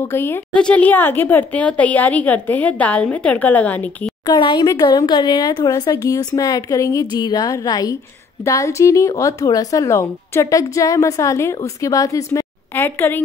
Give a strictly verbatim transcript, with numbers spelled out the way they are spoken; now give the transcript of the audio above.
हो गई है। तो चलिए आगे बढ़ते हैं और तैयारी करते हैं दाल में तड़का लगाने की। कढ़ाई में गरम कर लेना है थोड़ा सा घी, उसमें ऐड करेंगे जीरा, राई, दालचीनी और थोड़ा सा लौंग। चटक जाए मसाले, उसके बाद इसमें ऐड करेंगे।